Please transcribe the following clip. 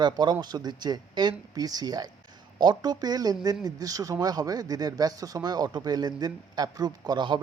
পরামর্শ দিচ্ছে NPCI. Auto pay লেনদেন নির্দিষ্ট সময় হবে। দিনের ব্যস্ত সময় অটোপে লেনদেন অ্যাপ্রুভ করা হবে।